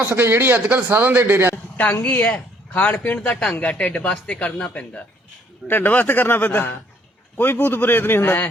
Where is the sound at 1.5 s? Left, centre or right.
Centre.